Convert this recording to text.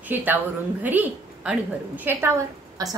शेतावरून घरी आणि घरून शेतावर असा.